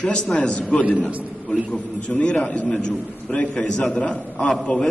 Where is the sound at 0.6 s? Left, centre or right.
Left.